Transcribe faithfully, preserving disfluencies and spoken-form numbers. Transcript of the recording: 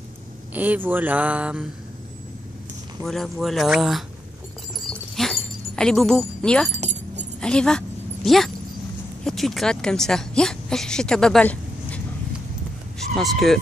Et voilà. Voilà, voilà. Viens. Allez, Boubou, on y va. Allez, va. Viens. Et tu te grattes comme ça. Viens, va chercher ta babale. Je pense que